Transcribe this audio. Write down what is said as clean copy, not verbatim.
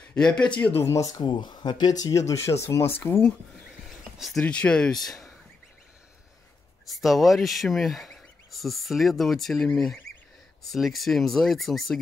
И опять еду в Москву. Опять еду сейчас в Москву. Встречаюсь с товарищами, с исследователями, с Алексеем Зайцем, с